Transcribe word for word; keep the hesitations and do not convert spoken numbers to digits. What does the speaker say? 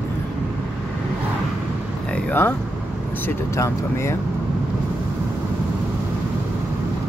There you are. See the town from here.